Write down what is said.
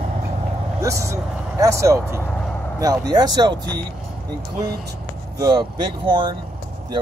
This is an SLT. Now the SLT includes the Bighorn, the